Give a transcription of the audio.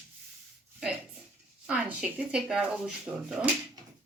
Evet. Aynı şekilde tekrar oluşturdum.